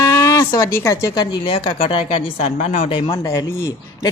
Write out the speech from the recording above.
สวัสดีค่ะ เจอกันอีกแล้วค่ะกับรายการอีสานบ้านเฮาไดมอนด์ไดอารี่และ